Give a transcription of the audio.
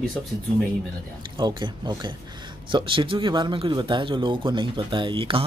सब शित्जू में ही मेरा ध्यान। ओके। सो शित्जू के बारे में कुछ बताया जो लोगों को नहीं पता है, ये कहाँ